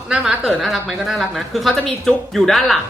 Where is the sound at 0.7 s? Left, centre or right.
Centre.